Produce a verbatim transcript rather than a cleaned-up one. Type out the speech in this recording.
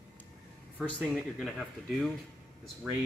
First thing that you're gonna have to do is raise